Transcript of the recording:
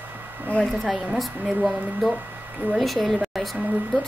მაგალითად აი ამას მე რო ამომიგდო პირველი, შეიძლება ის ამოგიგდოთ.